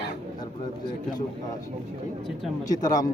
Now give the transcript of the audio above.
তারপরে যে কিছু চিতারাম।